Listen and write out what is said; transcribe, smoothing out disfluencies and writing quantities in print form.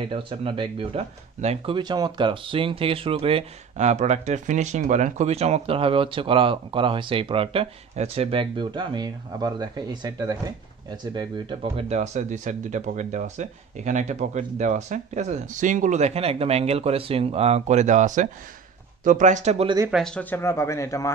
এটা হচ্ছে আপনার ব্যাক ভিউটা দেখেন, খুবই চমৎকার। সুইং থেকে শুরু করে প্রোডাক্টের ফিনিশিং বলেন, খুবই চমৎকারভাবে হচ্ছে করা হয়েছে এই প্রোডাক্টটা। হচ্ছে ব্যাক ভিউটা আমি আবার দেখাই, এই সাইডটা দেখাই। হচ্ছে ব্যাক ভিউটা, পকেট দেওয়া আছে, দুই সাইড দুইটা পকেট দেওয়া আছে, এখানে একটা পকেট দেওয়া আছে, ঠিক আছে। সুইংগুলো দেখেন একদম অ্যাঙ্গেল করে সুইং করে দেওয়া আছে। তো প্রাইসটা বলে দিই, প্রাইসটা হচ্ছে আপনারা পাবেন এটা।